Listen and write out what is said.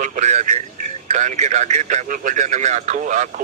પ્રજા છે, કારણ કે આખી ટ્રાઇબલ પ્રજાને અમે આખું આખું.